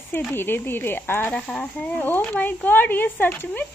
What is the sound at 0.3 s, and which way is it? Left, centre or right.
Speech, left.